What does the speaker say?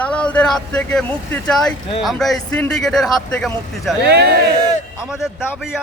দালালদের হাত থেকে মুক্তি চাই, আমরা এই সিন্ডিকেটের হাত থেকে মুক্তি চাই। আমাদের দাবি।